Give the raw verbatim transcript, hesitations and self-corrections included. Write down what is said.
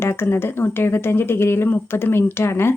ഉണ്ടാക്കുന്നത്. നൂറ്റി എഴുപത്തഞ്ച് ഡിഗ്രിയിൽ മുപ്പത് മിനിറ്റാണ്.